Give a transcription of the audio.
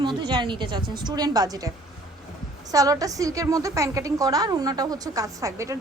মধ্যে যারা নিতে চাচ্ছেন স্টুডেন্ট বাজেটে, সালোয়ারটা সিল্কের মধ্যে প্যান কাটিং করা, আর ওড়নাটা হচ্ছে কাজ থাকবে। এটার।